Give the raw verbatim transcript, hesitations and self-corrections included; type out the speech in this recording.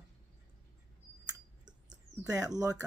That look.